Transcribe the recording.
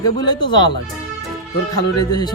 বলেই তো যাওয়া লাগে। তোর খালুর এই যে।